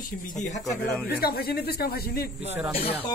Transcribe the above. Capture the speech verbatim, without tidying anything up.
Biswram Reang.